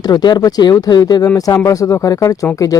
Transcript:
મિત્રો, ત્યાર પછી એવું થયું તે તમે સાંભળશો તો ખરેખર ચોંકી જશો.